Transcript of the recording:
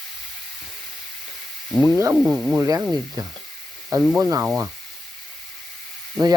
เมื่อมื้อแลงนี่จ้ะ อันบ่หนาวอะ